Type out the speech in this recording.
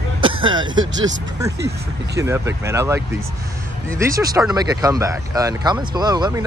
Just pretty freaking epic, man. I like these. These are starting to make a comeback. In the comments below, let me know.